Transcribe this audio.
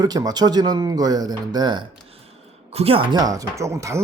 그렇게 맞춰지는 거여야 되는데 그게 아니야. 조금 달라.